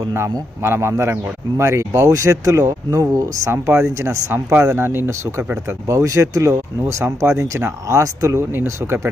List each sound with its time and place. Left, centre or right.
0.1 s a man's voice: right
3.5 s a man's voice: right
8.4 s speech: right